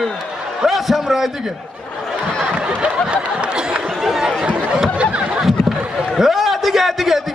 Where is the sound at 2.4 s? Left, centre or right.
Right.